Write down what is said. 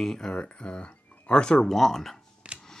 Arthur Wan.